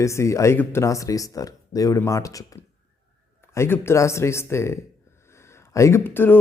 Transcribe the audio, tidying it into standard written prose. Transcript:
వేసి ఐగుప్తును ఆశ్రయిస్తారు. దేవుడి మాట చొప్పున ఐగుప్తును ఆశ్రయిస్తే ఐగుప్తులో.